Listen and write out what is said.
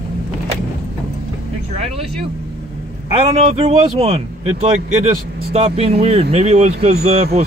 Fix your idle issue? I don't know if there was one. It's like it just stopped being weird. Maybe it was because if it was